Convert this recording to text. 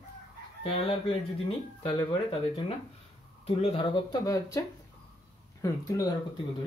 Parallel plate যদি নিই তাহলে পরে তাদের জন্য তুল্য ধারকত্ব বা হচ্ছে তুল্য ধারকত্ব বলতে পারি।